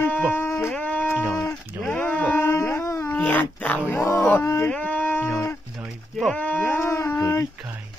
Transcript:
ばいないいないば。やったもう。いないいないば。繰り返。